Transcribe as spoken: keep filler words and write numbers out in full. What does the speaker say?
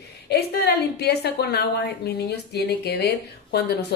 Esto de la limpieza con agua, mis niños, tiene que ver cuando nosotros